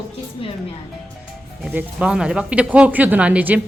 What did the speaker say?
Kesmiyorum yani. Evet Banu Ali bak bir de korkuyordun anneciğim.